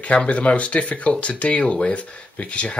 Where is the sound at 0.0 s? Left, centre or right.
Left.